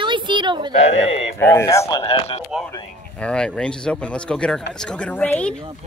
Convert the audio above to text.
Really see it over there. Yeah, there it is. Kaplan has it loading. All right, range is open. Let's go get our rocket. Rain?